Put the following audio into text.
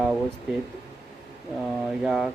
अवस्थेत या.